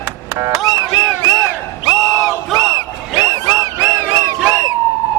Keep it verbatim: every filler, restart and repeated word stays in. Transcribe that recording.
A K P halka hesap verecek.